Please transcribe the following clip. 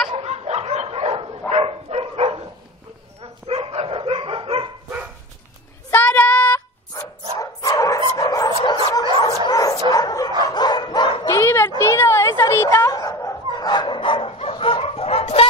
¡Sara! ¡Qué divertido, ¿eh, Sarita?